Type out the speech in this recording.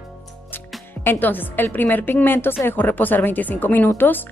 Entonces, el primer pigmento se dejó reposar 25 minutos.